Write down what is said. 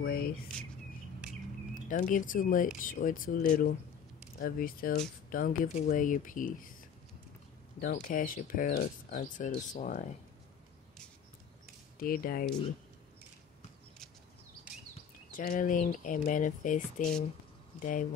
Ways. Don't give too much or too little of yourself. Don't give away your peace. Don't cast your pearls unto the swine. Dear Diary. Journaling and manifesting, day